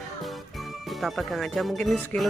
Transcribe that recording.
Kita pegang aja, mungkin ini sekilo.